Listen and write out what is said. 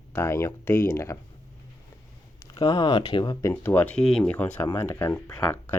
ตายยกตี้นะครับ ก็ถือว่าเป็นตัวที่มีความสามารถในการผลักกระ